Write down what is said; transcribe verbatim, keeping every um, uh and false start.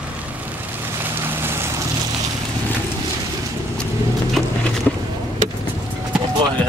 Vambora.